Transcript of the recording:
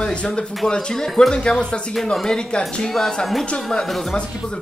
Edición de Fútbol al Chile. Recuerden que vamos a estar siguiendo a América, Chivas, a muchos más de los demás equipos del